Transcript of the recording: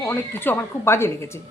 অনেক কিছু আমার খুব বাজে লেগেছে।